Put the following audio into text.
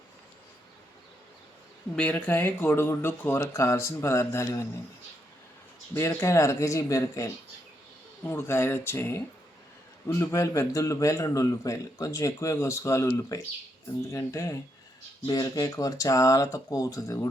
బీరకాయ కోడిగుడ్డు కూరకు కావాల్సిన పదార్థాలు ఇవన్నీ. బీరకాయలు అర కేజీ బీరకాయలు 3 కాయలు వచ్చాయి. ఉల్లిపాయలు పెద్ద ఉల్లిపాయలు 2 ఉల్లిపాయలు, కొంచెం ఎక్కువే కోసుకోవాలి ఉల్లిపాయ, ఎందుకంటే బీరకాయ కూర చాలా తక్కువ అవుతుంది.